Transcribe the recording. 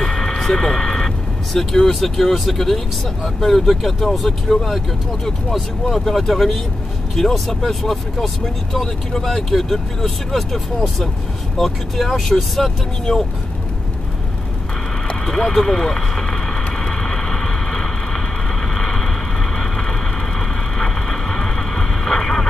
C'est bon. CQE, CQE, CQDX, appel de 14 km, 33 01, opérateur Rémi, qui lance appel sur la fréquence monitor des kilomètres depuis le sud-ouest de France, en QTH Saint-Émilion. Droit devant moi.